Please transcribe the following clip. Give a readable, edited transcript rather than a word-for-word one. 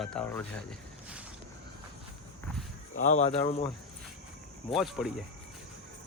વાતાવરણ છે આજે. આ વાતાવરણમાં મોજ પડી જાય.